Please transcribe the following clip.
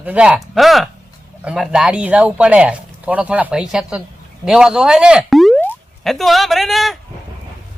દાદા. હા. અમારે દાડી જવું પડે, થોડા થોડા પૈસા તો દેવા જો હોય ને. હે, તું આમ રે ને.